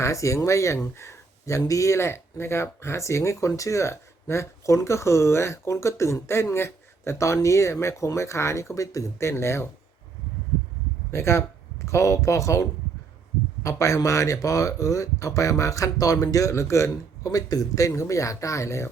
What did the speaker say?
าเสียงไว้อย่างดีแหละนะครับ หาเสียงให้คนเชื่อนะคนก็เห่อนะคนก็ตื่นเต้นไงแต่ตอนนี้แม่คงแม่ค้านี่ก็ไม่ตื่นเต้นแล้ว นะครับเขาพอเขา เอาไปเอามาเนี่ยพอเอาไปเอามาขั้นตอนมันเยอะเหลือเกินก็ไม่ตื่นเต้นเขาไม่อยากได้แล้ว